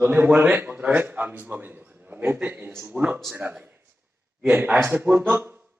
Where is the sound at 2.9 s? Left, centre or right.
Right.